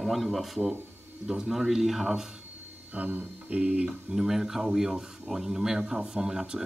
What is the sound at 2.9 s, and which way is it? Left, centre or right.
Speech, right.